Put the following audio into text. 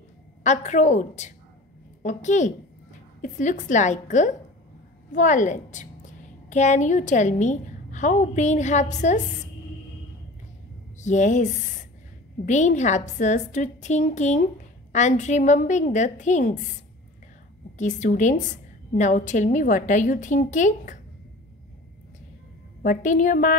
Akhrot. Okay, it looks like a walnut. Can you tell me how brain helps us? Yes, brain helps us to thinking and remembering the things. Okay, students, now tell me, what are you thinking? What in your mind?